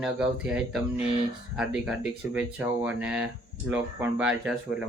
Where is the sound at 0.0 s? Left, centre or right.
Centre.